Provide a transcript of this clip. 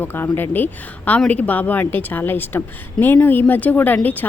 ఒక ఆవిడండి. ఆవిడకి బాబా అంటే చాలా ఇష్టం. నేను ఈ మధ్య కూడా అండి.